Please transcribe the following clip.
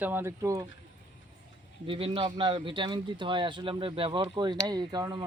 আমার একটু বিভিন্ন আপনার ভিটামিন দিতে হয়, আসলে আমরা ব্যবহার করি নাই, এই কারণে।